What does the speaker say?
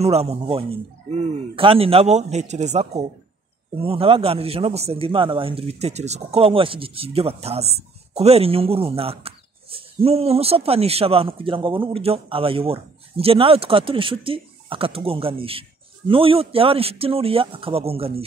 N'uriya muntu bonyine. Kandi nabo ntekereza ko umuntu abaganirije no gusenga Imana bahindura ibitekerezo, kuko bamwe bashyigikiye ibyo batazi kubera inyungu runaka. Ni umuntu usopanisha abantu kugira ngo abone uburyo abayobora. Njye nawe tukaba turi inshuti akatugonganisha, n'uyu yaba ari inshuti n'uriya akabagonganisha.